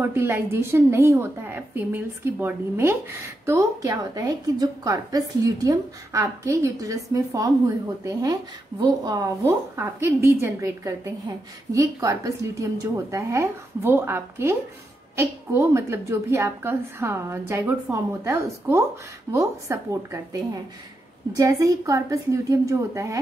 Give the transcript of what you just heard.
Fertilisation नहीं होता है फीमेल्स की बॉडी में, तो क्या होता है कि जो कॉर्पस ल्यूटियम आपके यूटेरस में फॉर्म हुए होते हैं वो आपके डीजनरेट करते हैं। ये कॉर्पस ल्यूटियम जो होता है वो आपके एग को, मतलब जो भी आपका जाइगोट फॉर्म होता है उसको वो सपोर्ट करते हैं। जैसे ही कॉर्पस ल्यूटियम जो होता है